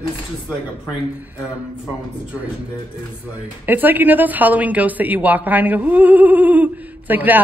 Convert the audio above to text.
It's just like a prank phone situation that is like... It's like, you know those Halloween ghosts that you walk behind and go, ooh. It's like that.